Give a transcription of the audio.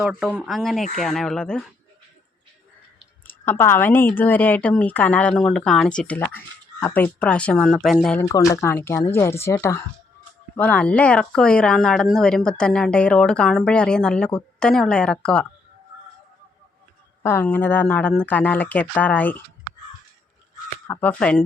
തോട്ടവും അങ്ങനെയൊക്കെയാണ് ഉള്ളത്. അപ്പോൾ അവനെ ഇതുവരെയായിട്ടും ഈ കനാലൊന്നും കൊണ്ട് കാണിച്ചിട്ടില്ല. അപ്പോൾ ഇപ്രാവശ്യം വന്നപ്പോൾ എന്തായാലും കൊണ്ട് കാണിക്കാമെന്ന് വിചാരിച്ചു കേട്ടോ. അപ്പോൾ നല്ല ഇറക്കമായി നടന്ന് വരുമ്പോൾ തന്നെ ഉണ്ട് ഈ റോഡ് കാണുമ്പോഴേ അറിയാം നല്ല കുത്തനെയുള്ള ഇറക്കമാണ്. അപ്പോൾ അങ്ങനെ ദാ നടന്ന് കനാലൊക്കെ എത്താറായി. അപ്പോൾ ഫ്രണ്ട്.